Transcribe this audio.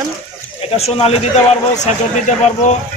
এটা সোনালি দিতে পারবো, সেচর দিতে পারবো।